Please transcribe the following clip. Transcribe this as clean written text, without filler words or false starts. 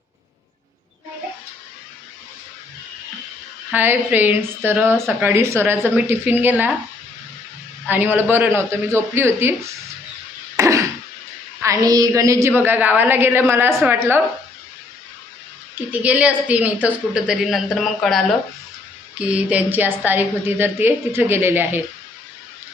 Hi friends, तर सकाळी स्वराचं मी tiffin गेला आणि मला बरं नव्हतं, मी झोपली होती. आणि गणेशजी बघा गावाला गेले. मला असं वाटलं की ते गेले असतील इथंच कुठंतरी. नंतर मग कळालं की त्यांची आज तारीख होती, तर ते तिथं गेलेले आहेत.